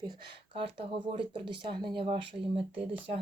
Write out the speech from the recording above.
Карта говорить про досягнення вашої мети, досягнення.